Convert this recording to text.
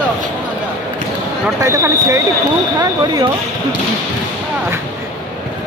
ନଟାଇ ତ ଖାଲି ସେଇଠି ଖୁଁ ଖାଁ କରିବ।